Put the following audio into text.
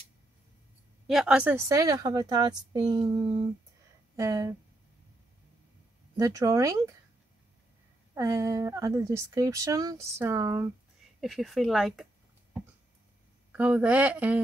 Yeah, as I said, I have attached the drawing at the description, so if you feel like, go there.